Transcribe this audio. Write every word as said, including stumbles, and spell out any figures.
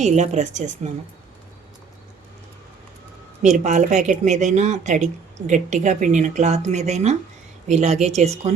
ఇలా ప్రెస్ చేస్తున్నాను. మీరు పాల ప్యాకెట్ మీదైనా, తడి గట్టిగా పిండిన క్లాత్ మీదైనా ఇలాగే చేసుకొని.